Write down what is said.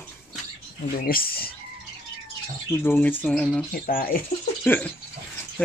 Ang dungis. Dungis ng ano. Itae.